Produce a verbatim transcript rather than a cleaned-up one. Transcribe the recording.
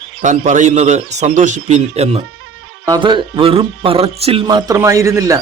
താൻ പറയുന്നത് സന്തോഷിപ്പിൻ എന്ന്. അത് വെറും പറച്ചിൽ മാത്രമായിരുന്നില്ല.